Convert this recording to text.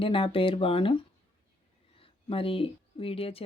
నా పేరు భాను. మరి వీడియో.